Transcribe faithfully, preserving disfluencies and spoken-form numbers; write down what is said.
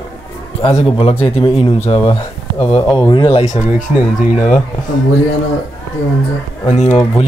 आजको भ्लग चाहिँ यतिमै इन्ड हुन्छ। अब अब अब हुन लागिसक्यो, एकछिनै हुन्छ इन्ड अब। भोलि बिहान त्यो हुन्छ। अनि म भोलि।